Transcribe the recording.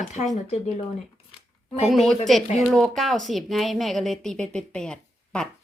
ไทยหนู7 ยูโรเนี่ย ของหนู7 ยูโร 90ไงแม่ก็เลยตีเป็น8ปัด